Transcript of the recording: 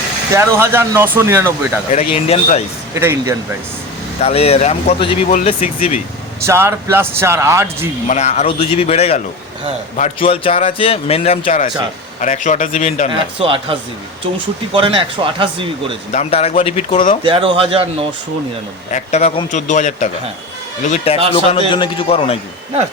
13,999 টাকা। এটা কি ইন্ডিয়ান প্রাইস? এটা ইন্ডিয়ান প্রাইস। তাহলে র্যাম কত জিবি বললে? 6 জিবি? 4 plus 4, 8 GB. মানে আরও 2 জিবি বেড়ে গেল। হ্যাঁ। ভার্চুয়াল 4 আছে, মেন র্যাম 4 আছে। 4। আর 128 GB internal. 128 GB, 64 করে না, 128 জিবি করেছে। দামটা আরেকবার রিপিট করে দাও। 13,999। 1 টাকা কম, 14,000 টাকা। হ্যাঁ। এগুলো কি ট্যাক্স লুকানোর জন্য কিছু করো নাকি? না।